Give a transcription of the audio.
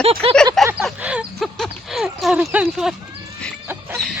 Karuan.